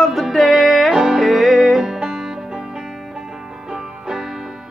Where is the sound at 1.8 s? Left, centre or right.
Centre.